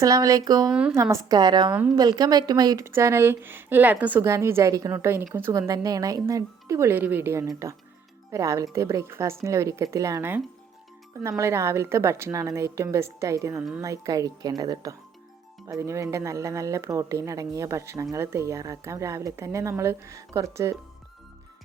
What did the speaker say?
അസ്സലാമു അലൈക്കും, നമസ്കാരം. Welcome back to my YouTube channel. എല്ലാവർക്കും സുഖമാണെന്ന് വിചാരിക്കണം കേട്ടോ. എനിക്കും സുഖം തന്നെയാണ്. ഇന്ന് അടിപൊളി ഒരു വീഡിയോ ആണ് കേട്ടോ. അപ്പോൾ രാവിലത്തെ ബ്രേക്ക്ഫാസ്റ്റിന്റെ ഒരുക്കത്തിലാണ്. അപ്പം നമ്മൾ രാവിലത്തെ ഭക്ഷണമാണ് ഏറ്റവും ബെസ്റ്റായിട്ട് നന്നായി കഴിക്കേണ്ടത് കേട്ടോ. അപ്പോൾ അതിന് വേണ്ടി നല്ല നല്ല പ്രോട്ടീൻ അടങ്ങിയ ഭക്ഷണങ്ങൾ തയ്യാറാക്കാം. രാവിലെ തന്നെ നമ്മൾ കുറച്ച്